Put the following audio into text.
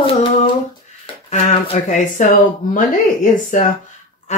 Okay, so Monday is